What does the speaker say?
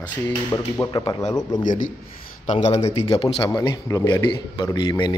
Masih baru dibuat berapa hari lalu, belum jadi. Tangga lantai 3 pun sama nih, belum jadi, baru di.